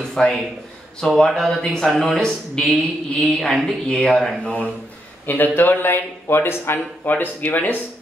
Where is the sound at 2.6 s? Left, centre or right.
Centre.